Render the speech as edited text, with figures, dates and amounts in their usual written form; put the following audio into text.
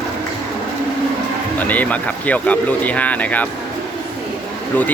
ตอนนี้มาขับเคี่ยวกับลูกที่ 5 นะครับ ลูกที่